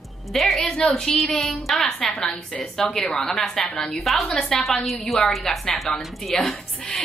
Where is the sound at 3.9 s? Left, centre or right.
Centre.